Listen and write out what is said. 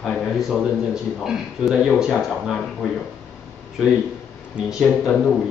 哎，你要去收认证信哦，就在右下角那里会有，所以你先登录。